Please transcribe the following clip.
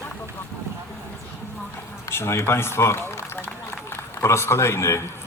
Szanowni Państwo, po raz kolejny.